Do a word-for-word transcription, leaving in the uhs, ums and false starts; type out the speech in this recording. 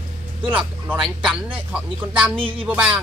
Tức là nó đánh cắn đấy, hoặc như con Danny Evo ba.